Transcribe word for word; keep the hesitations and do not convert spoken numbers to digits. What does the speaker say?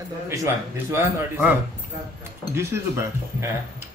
Which one? This one or this Ah. one? This is the best. Yeah.